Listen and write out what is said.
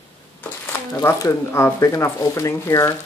I left a big enough opening here.